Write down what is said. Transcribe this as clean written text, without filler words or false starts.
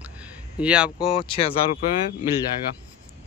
ये आपको 6000 रुपये में मिल जाएगा।